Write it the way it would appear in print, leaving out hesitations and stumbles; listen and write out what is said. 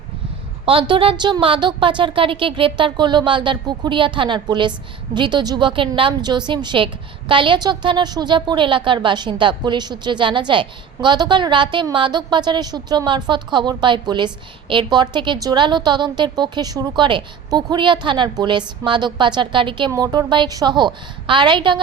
অন্তরাজ্য মাদক পাচারকারীকে গ্রেপ্তার করল মালদার পুখুরিয়া থানার পুলিশ। ধৃত যুবকের নাম জসিম শেখ, কালিয়াচক থানার সুজাপুর এলাকার বাসিন্দা। পুলিশ সূত্রে জানা যায়, গতকাল রাতে মাদক পাচারের সূত্র মারফত খবর পায় পুলিশ। এরপর থেকে জোরালো তদন্তের পক্ষে শুরু করে পুখুরিয়া থানার পুলিশ। মাদক পাচারকারীকে মোটরবাইক সহ আড়াইডাঙ্গা।